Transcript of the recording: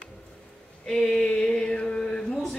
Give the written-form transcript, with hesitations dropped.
Muzyka.